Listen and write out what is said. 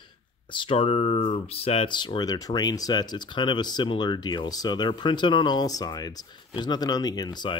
starter sets or their terrain sets, it's kind of a similar deal. So they're printed on all sides. There's nothing on the inside.